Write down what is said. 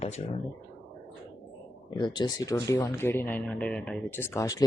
చూడండి, ఇది వచ్చేసి 21 KD 900 అంట. ఇది వచ్చేసి కాస్ట్లీ.